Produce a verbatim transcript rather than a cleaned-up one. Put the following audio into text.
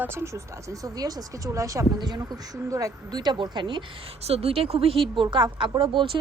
আছেন, সুস্থ আছেন। সো ভিউয়ার্স, আজকে চলে আসি আপনাদের জন্য খুব সুন্দর এক দুইটা বোরখা নিয়ে। সো দুইটাই খুবই হিট বোরখা। আপুরা বলছিল।